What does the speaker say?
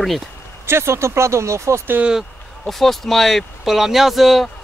Ce s-a întâmplat, domnul? A fost mai pe la amiază.